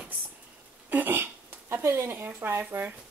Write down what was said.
I put it in the air fryer for